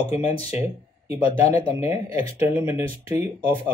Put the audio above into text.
Documents છે એ બધાને તમને external ministry of.